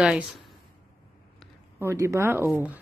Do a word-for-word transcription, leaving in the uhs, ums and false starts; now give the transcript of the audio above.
Guys. Oh, di ba? Oh.